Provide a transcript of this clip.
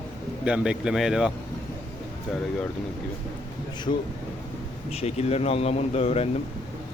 Ben beklemeye devam. Şöyle gördüğünüz gibi. Şu şekillerin anlamını da öğrendim.